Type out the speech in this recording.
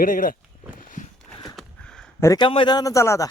इकडे इकडे रिकाम मैदानात चला आता.